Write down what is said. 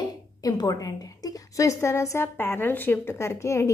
Important है, ठीक है। सो इस तरह से आप पैरेलल शिफ्ट करके।